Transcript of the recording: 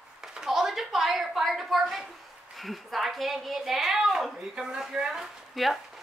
Call the fire department, because I can't get down. Are you coming up here, Anna? Yep.